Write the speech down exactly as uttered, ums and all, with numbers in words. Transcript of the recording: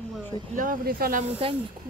Là, on voulait faire la montagne, du coup.